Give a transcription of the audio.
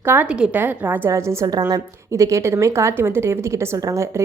கார்த்தி கிட்ட ராஜராஜன் சொல்கிறாங்க. இதை கேட்டதுமே கார்த்தி வந்து ரேவதி கிட்ட சொல்கிறாங்க.